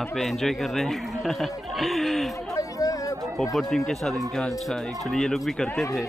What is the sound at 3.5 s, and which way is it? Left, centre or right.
Speech, centre.